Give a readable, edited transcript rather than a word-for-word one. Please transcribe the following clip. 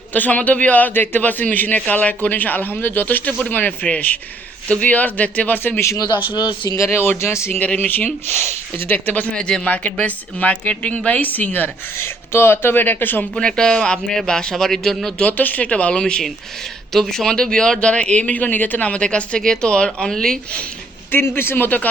তো সম্মানিত ভিউয়ার্স, দেখতে পাচ্ছেন মেশিনের কালার কন্ডিশন আলহামদুলিল্লাহ যথেষ্ট পরিমাণে ফ্রেশ। তো ভিউয়ার্স, দেখতে পাচ্ছেন মেশিনগুলো আসলে সিঙ্গারের, অরিজিনাল সিঙ্গারের মেশিন। এই যে দেখতে পাচ্ছেন, এই যে marketing by singer. তো তবে এটা একটা সম্পূর্ণ একটা আপনার বাসা বাড়ির জন্য যথেষ্ট একটা ভালো মেশিন। তো সম্মানিত ভিউয়ার, যারা এই মেশিনগুলো নিতে চান আমাদের কাছ থেকে, তো অনলি 3 পিসের মতো।